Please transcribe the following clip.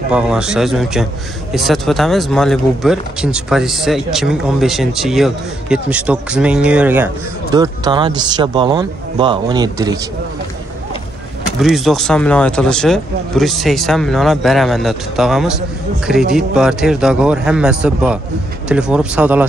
Bog'lanishingiz mumkin. Eslatib o'tamiz, Malibu 1 ikkinchi pozitsiya, 2015-yil, 79 mingga yurgan. 4 dona diska balon bor, 17lik. 190 million aytilishi, 180 milliona beraman deb turibdi og'amiz. Kredit, barter, договор hammasi bor. Telefon urib savdolash.